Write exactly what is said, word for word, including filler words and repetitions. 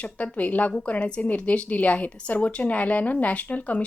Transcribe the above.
तत्त्वे लागू करण्याचे निर्देश दिले आहेत. सर्वोच्च न्यायालयानं नॅशनल कमिशन.